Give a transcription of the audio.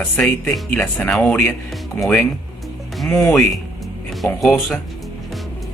Aceite y la zanahoria, como ven, muy esponjosa.